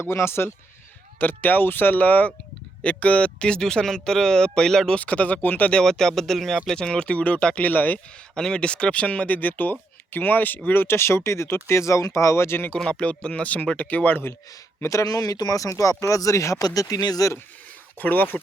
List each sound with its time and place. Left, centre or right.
0.1 s speech: left
1.2 s speech: left; by 4.9 s centre
4.9 s speech: left
5.8 s speech: centre
6.8 s speech: centre
8.4 s speech: centre; by 12.7 s left
12.8 s speech: centre; by 14.3 s left
14.8 s speech: left
18.0 s speech: left